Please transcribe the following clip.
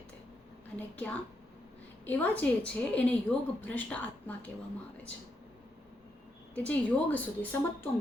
અને ક્યાં એવા જે છે એને યોગ ભ્રષ્ટ આત્મા કહેવામાં આવે છે, કે જે યોગ સુધી સમત્વમ.